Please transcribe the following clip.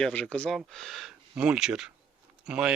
Я вже казав, мульчер має.